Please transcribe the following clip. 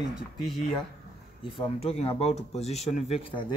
P here. If I'm talking about position vector,